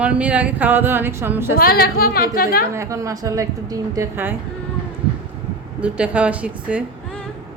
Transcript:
আমার মেয়ের আগে খাওয়া দাওয়া অনেক সমস্যা ছিল, ডিম খেতে চাইতো না। এখন মাশাআল্লাহ একটু ডিমটা খায়, দুধটা খাওয়া শিখছে।